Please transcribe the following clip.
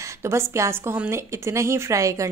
तो बस प्याज को हमने इतना ही फ्राई करना।